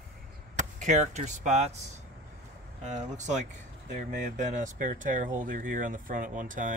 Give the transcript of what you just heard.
Character spots. Looks like there may have been a spare tire holder here on the front at one time.